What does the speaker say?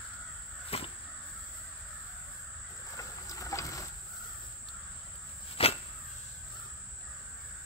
(no speech)